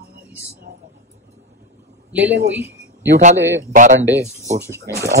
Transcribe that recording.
ले ले वही। ये उठा ले, 12 अंडे 450 के।